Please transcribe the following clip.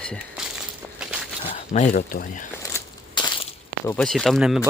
છે. હા, માર્યો તો અહીંયા. તો પછી તમને મેં.